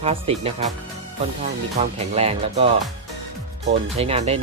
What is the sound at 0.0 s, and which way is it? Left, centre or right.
Speech, centre.